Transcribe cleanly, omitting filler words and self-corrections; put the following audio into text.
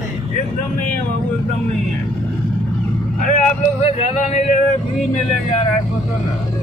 एकदम नहीं है बाबू, एकदम नहीं है। अरे आप लोग से ज्यादा नहीं ले रहे, फ्री में ले जा रहा है, सोचो ना।